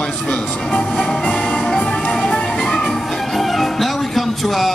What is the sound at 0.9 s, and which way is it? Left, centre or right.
Speech, centre.